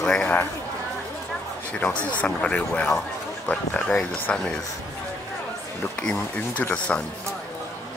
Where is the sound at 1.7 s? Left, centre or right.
Centre.